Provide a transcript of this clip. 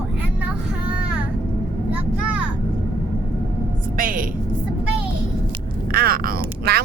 แอลกอฮอล์แล้วก็ สเปรย์ สเปรย์ อ้าวล้าง